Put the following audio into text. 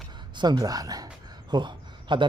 संग्रहालय. हो, हा.